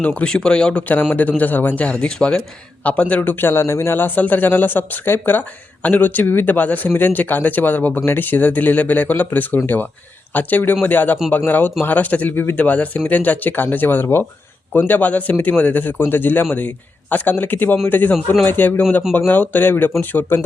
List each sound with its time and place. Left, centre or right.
0.0 s a man's voice: centre
3.2 s a man's voice: left